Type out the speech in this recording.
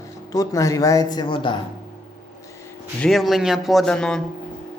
Тут нагрівається вода. Живлення подано.